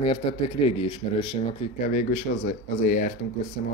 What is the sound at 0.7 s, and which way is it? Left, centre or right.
Speech, centre.